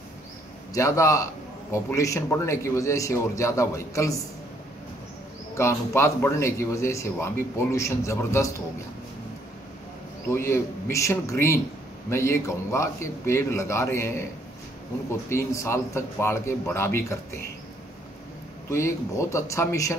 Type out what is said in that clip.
ज़्यादा पॉपुलेशन बढ़ने की वजह से और ज़्यादा व्हीकल्स का अनुपात बढ़ने की वजह से वहाँ भी पॉल्यूशन ज़बरदस्त हो गया। तो ये मिशन ग्रीन, मैं ये कहूँगा कि पेड़ लगा रहे हैं, उनको 3 साल तक पाल के बड़ा भी करते हैं, तो ये एक बहुत अच्छा मिशन।